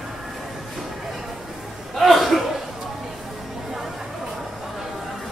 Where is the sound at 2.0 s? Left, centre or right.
Centre.